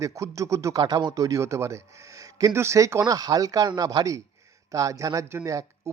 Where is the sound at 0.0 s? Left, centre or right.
Right.